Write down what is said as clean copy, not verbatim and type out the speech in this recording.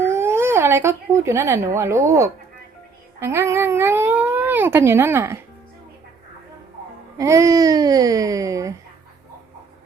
ออะไรก็พูดอยู่นั่นน่ะหนูอ่ะลูก งั่งงั่งงั่งกันอยู่นั่นน่ะ เออ